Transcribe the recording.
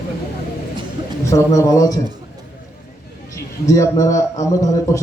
Sir, আপনারা ভালো আছেন? জি, আপনারা আমরা তাহলে প্রশ্ন।